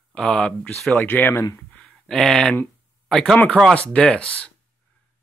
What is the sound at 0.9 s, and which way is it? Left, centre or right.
Speech, left.